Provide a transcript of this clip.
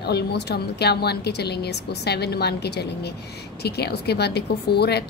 Almost हम क्या मान के चलेंगे, इसको 7 मान के चलेंगे, ठीक है। उसके बाद देखो 4 है।